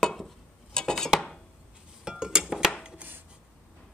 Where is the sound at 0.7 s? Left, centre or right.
Centre.